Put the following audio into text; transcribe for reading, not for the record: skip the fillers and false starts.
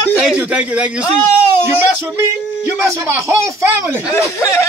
Thank you, thank you, thank you. You see, you mess with me, you mess with my whole family.